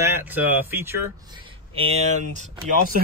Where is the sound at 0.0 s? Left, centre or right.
Centre.